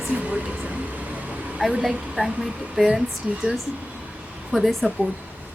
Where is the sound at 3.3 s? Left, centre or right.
Centre.